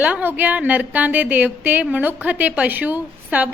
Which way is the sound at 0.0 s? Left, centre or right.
Right.